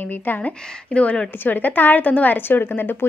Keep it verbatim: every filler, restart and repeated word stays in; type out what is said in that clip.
വേണ്ടിയിട്ടാണ് ഇതുപോലെ ഒട്ടിച്ചു കൊടുക്കുക. താഴത്തൊന്ന് വരച്ചു കൊടുക്കുന്നുണ്ട്.